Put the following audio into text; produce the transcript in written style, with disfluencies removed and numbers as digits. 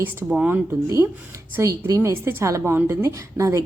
Taste బాగుంటుంది. So ఈ cream వేస్తే చాలా బాగుంటుంది. నా దగ్గర.